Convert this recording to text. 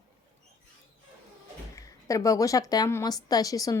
तर बघू शकता, मस्त अशी सुंदर.